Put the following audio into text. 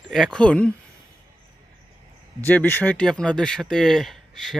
এখন যে বিষয়টি আপনাদের সাথে শেয়ার।